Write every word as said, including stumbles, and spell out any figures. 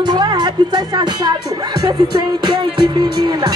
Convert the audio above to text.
Não é rap, isso é chachado. Vê se cê entende, menina.